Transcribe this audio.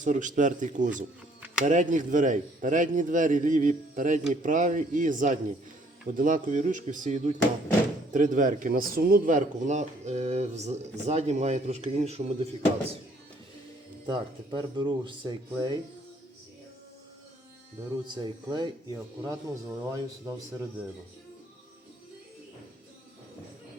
44 кузов. Передніх дверей. Передні двері ліві, передні праві і задні. Одинакові ручки всі йдуть на три дверки. На зсувну дверку вона ззаді має трошки іншу модифікацію. Так, тепер беру ось цей клей. Беру цей клей і акуратно заливаю сюди всередину.